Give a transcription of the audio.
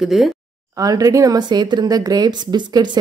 Already நம்ம சேர்த்துருந்த grapes, biscuits.